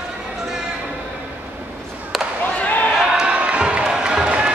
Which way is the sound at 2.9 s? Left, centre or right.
Centre.